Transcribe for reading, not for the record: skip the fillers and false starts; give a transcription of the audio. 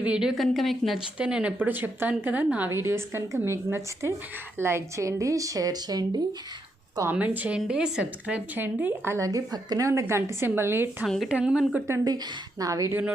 Video కనుక మీకు నచ్చితే, నేను ఎప్పుడూ చెప్తాను కదా, నా వీడియోస్ కనుక మీకు నచ్చితే లైక్ చేయండి, షేర్ చేయండి, కామెంట్ చేయండి, సబ్స్క్రైబ్ చేయండి. అలాగే పక్కనే ఉన్న గంట సింబల్ని టంగ్ టంగ్ అనుకుంటండి. నా వీడియో.